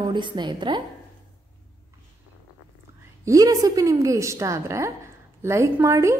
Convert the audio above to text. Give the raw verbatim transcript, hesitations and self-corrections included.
ನೋಡಿ ಸ್ನೇಹಿತರೆ. ಈ ರೆಸಿಪಿ ನಿಮಗೆ ಇಷ್ಟ ಆದರೆ ಲೈಕ್ ಮಾಡಿ.